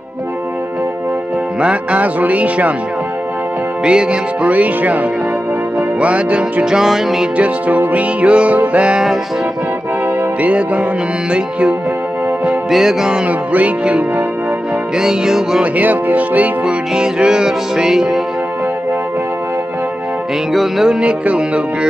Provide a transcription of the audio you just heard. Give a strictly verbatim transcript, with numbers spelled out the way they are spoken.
My isolation, big inspiration. Why don't you join me just to realize they're gonna make you, they're gonna break you, and you will have to slave for Jesus' sake. Ain't got no nickel, no girl.